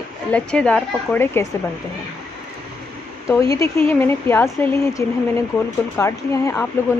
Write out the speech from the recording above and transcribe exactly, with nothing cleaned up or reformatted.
लच्छेदार पकौड़े कैसे बनते हैं। तो ये देखिए, ये मैंने प्याज ले ली है जिन्हें मैंने गोल गोल काट लिया है। आप लोगों ने।